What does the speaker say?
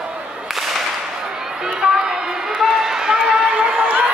時間的施工，加油！